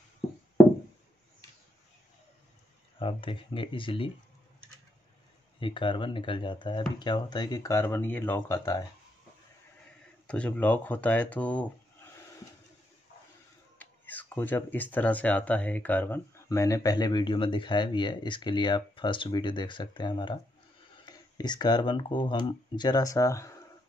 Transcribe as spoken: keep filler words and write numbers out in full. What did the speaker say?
आप देखेंगे इजीली ये कार्बन निकल जाता है। अभी क्या होता है कि कार्बन ये लॉक आता है, तो जब लॉक होता है तो इसको जब इस तरह से आता है कार्बन, मैंने पहले वीडियो में दिखाया भी है, इसके लिए आप फर्स्ट वीडियो देख सकते हैं हमारा। इस कार्बन को हम ज़रा सा।